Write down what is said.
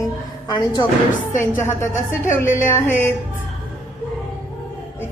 आणि चॉकलेट्स त्यांच्या हातात असे ठेवलेले आहेत.